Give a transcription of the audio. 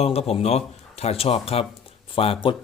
องครับผมเนาะ ถ้าชอบครับ ฝากกด